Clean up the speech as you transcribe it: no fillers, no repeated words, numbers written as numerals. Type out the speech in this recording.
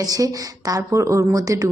গেছে। তারপর ওর মধ্যে।